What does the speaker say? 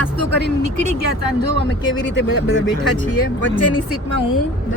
નાસ્તો કરીને નીકળી ગયા હતા અને જો અમે કેવી રીતે બધા બેઠા છીએ. વચ્ચેની સીટમાં હું.